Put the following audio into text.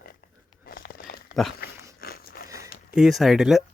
ഈ സൈഡിൽ.